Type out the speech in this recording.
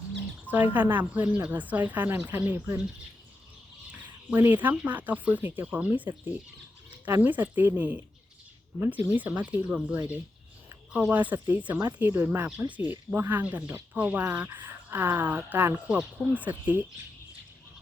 ซอยค่าน้ำเพิ่นแล้วก็ซอยค่านั้นค่านี้เพิ่น มื้อนี้ธรรมะก็ฝึกให้เจ้าของมีสติ การมีสตินี่ มันสิมีสมาธิร่วมด้วยเด้ เพราะว่าสติสมาธิโดยมากมันสิบ่ห่างกันดอก เพราะว่าการควบคุมสติ